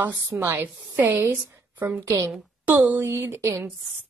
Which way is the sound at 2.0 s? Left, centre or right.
Right.